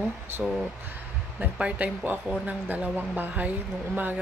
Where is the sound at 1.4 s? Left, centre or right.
Right.